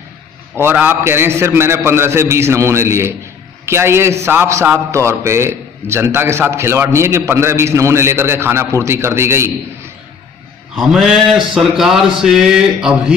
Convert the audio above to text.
और आप कह रहे हैं सिर्फ मैंने 15 से 20 नमूने लिए। क्या ये साफ साफ तौर पे जनता के साथ खिलवाड़ नहीं है कि 15-20 नमूने लेकर के खाना पूर्ति कर दी गई? हमें सरकार से अभी।